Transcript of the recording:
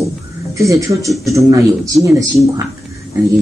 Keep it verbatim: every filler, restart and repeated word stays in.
这些车主之中呢，有今年的新款，嗯，也。